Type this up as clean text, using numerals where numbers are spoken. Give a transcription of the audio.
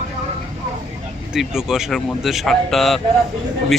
তীব্র কুয়াশার মধ্যে 7টা 20।